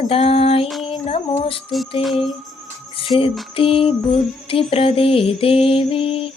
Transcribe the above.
नमोऽस्तु ते। सिद्धिबुद्धिप्रदे देवी।